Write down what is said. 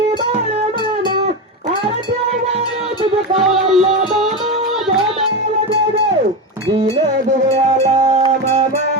बाळ मामा, अरे देवा तुझं काय मामा, जय देव जय देव. दीन दुबळ्याला मामा.